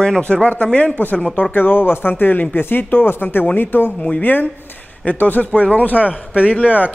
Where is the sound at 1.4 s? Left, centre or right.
Left.